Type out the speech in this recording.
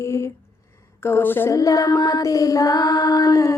कौशल्या मातेला.